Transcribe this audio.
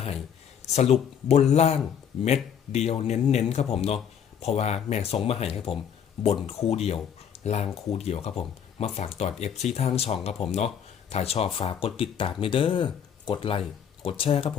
ให้สรุปบนล่างเม็ดเดียวเน้นๆครับผมเนาะเพราะว่าแม่ส่งมาให้ครับผม บนคู่เดียวล่างคู่เดียวครับผม มาฝากตอน FC ทางช่องครับผมเนาะถ้าชอบฝากกดติดตามเด้อกดไลค์กดแชร์ครับผม